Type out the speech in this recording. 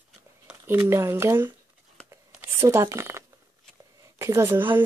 임명견, 소다비. 그것은.